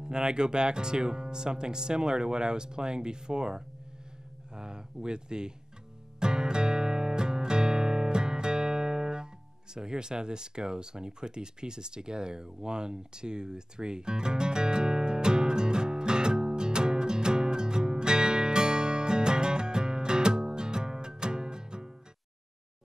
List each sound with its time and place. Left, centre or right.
0.0 s speech: centre
6.1 s music: right
9.8 s a sound: centre